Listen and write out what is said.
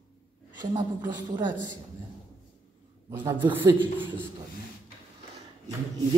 Się ma po prostu rację, nie? Można wychwycić wszystko, nie? I